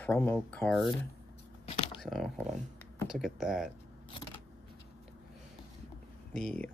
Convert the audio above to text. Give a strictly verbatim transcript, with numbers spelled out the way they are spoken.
Promo card. So hold on, let's look at that. The